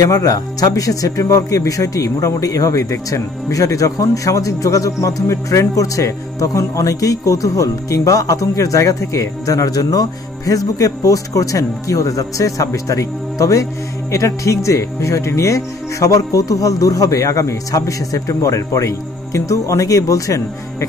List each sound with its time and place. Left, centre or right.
0.0 s speech: left